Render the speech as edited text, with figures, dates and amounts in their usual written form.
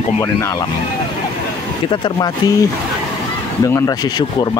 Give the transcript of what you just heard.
Komponen alam. Kita cermati dengan rasa syukur.